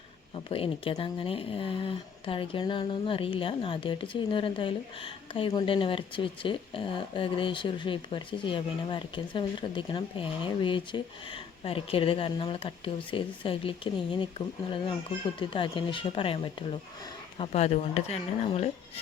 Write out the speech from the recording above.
അപ്പോൾ എനിക്കതങ്ങനെ തഴകണാണോന്ന് അറിയില്ല. ആദ്യമായിട്ട് ചെയ്യുന്നവരെന്തായാലും കൈ കൊണ്ട് തന്നെ വരച്ച് വെച്ച് ഏകദേശം ഒരു ഷേപ്പ് വരച്ച് ചെയ്യാം. പിന്നെ വരയ്ക്കുന്ന സമയത്ത് ശ്രദ്ധിക്കണം, പേന ഉപയോഗിച്ച് വരയ്ക്കരുത്. കാരണം നമ്മൾ കട്ട് യൂസ് ചെയ്ത് സൈഡിലേക്ക് നീങ്ങി നിൽക്കും എന്നുള്ളത് നമുക്ക് കുത്തി താഴ്ത്തിയതിന് ശേഷമേ പറയാൻ പറ്റുള്ളൂ. അപ്പോൾ അതുകൊണ്ട് തന്നെ നമ്മൾ